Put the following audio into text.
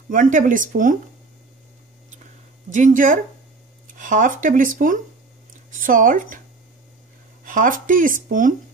1 tablespoon, ginger half tablespoon, salt half teaspoon.